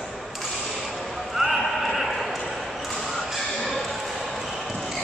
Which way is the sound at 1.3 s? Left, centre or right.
Centre.